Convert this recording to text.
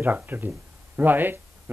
Tractor in. Right.